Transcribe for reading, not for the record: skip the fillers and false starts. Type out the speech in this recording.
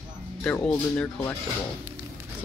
They're old and they're collectible.